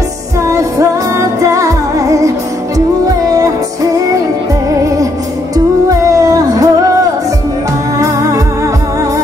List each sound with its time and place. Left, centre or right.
0.5 s music: right